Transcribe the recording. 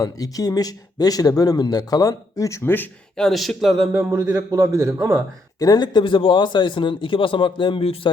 2'ymiş. 5 ile bölümünde kalan 3'müş. Yani şıklardan ben bunu direkt bulabilirim ama genellikle bize bu A sayısının iki basamaklı en büyük sayı